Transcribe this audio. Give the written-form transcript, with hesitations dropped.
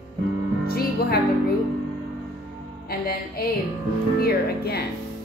G will have the root, and then A here again.